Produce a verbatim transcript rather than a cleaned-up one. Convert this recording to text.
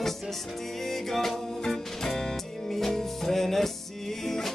Testigo de mi frenesí.